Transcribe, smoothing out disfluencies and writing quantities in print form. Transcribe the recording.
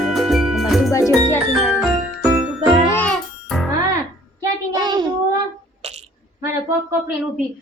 અમાર તુબા જો ક્યાં ટીંગાણી? તુબા, હા, ક્યાં ટીંગાણી તું? મારા પગ કપડીને ઊભી.